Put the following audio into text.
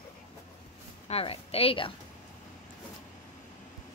All right, there you go.